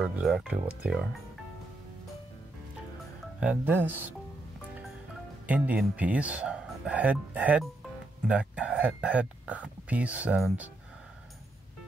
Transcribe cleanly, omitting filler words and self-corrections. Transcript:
Exactly what they are. And this Indian piece, head piece and